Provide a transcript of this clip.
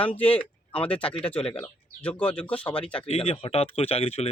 যে আমাদের চাকরিটা চলে গেল, যোগ্য অযোগ্য সবারই চাকরি গেল। এই যে হঠাৎ করে চাকরি চলে।